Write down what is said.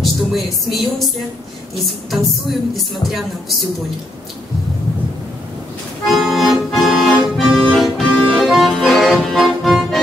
Что мы смеемся, танцуем, несмотря на всю боль.